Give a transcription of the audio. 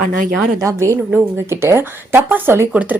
ஆனா யாரும் தான் வேணும்னு உங்ககிட்ட தப்பா சொல்லி கொடுத்துருக்காங்க.